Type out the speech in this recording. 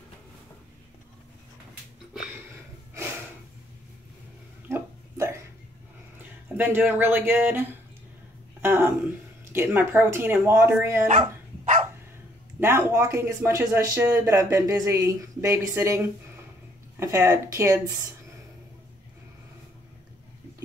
Yep, there. I've been doing really good. Getting my protein and water in. Not walking as much as I should, but I've been busy babysitting. I've had kids.